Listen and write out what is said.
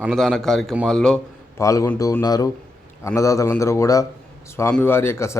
అన్నదాన కార్యక్రమాల్లో పాల్గొంటూ ఉన్నారు. అన్నదాతలందరూ కూడా స్వామివారి యొక్క.